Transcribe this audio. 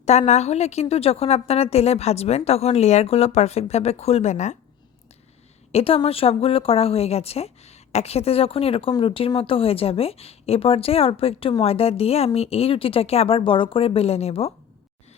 তা না হলে কিন্তু যখন আপনারা তেলে ভাজবেন তখন লেয়ারগুলো পারফেক্টভাবে খুলবে না। এ তো আমার সবগুলো করা হয়ে গেছে। একসাথে যখন এরকম রুটির মতো হয়ে যাবে, এ পর্যায়ে অল্প একটু ময়দা দিয়ে আমি এই রুটিটাকে আবার বড় করে বেলে নেব।